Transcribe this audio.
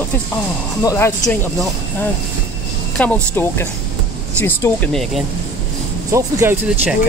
Oh, I'm not allowed to drink, I'm not. No. Come on, stalker. She's been stalking me again. So off we go to the checkout.